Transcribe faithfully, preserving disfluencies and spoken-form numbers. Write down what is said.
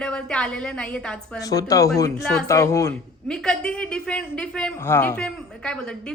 वरती आलेले नाहीयेत आजपर्यंत. तुम्ही स्वतःहून बघितलं असेल. स्वतःहून. मी कधीही डिफेम डिफेम हा. डिफेम काय बोलतात.